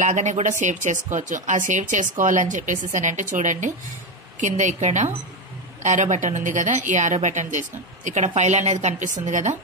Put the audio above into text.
అలాగనే కూడా సేవ్ చేసుకోవచ్చు. ఆ సేవ్ చేసుకోవాలని చెప్పేసి అని అంటే చూడండి, కింద ఇక్కడ యారో బటన్ ఉంది కదా, ఈ యారో బటన్ చేసుకోండి. ఇక్కడ ఫైల్ అనేది కనిపిస్తుంది కదా.